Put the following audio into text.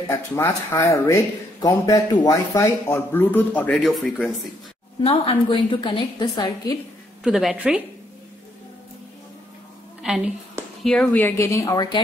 At much higher rate compared to Wi-Fi or Bluetooth or radio frequency. Now I'm going to connect the circuit to the battery, and here we are getting our cat.